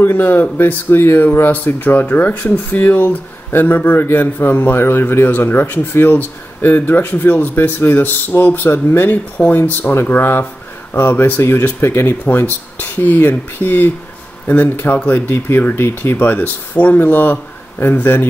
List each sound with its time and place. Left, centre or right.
0.0 s speech: left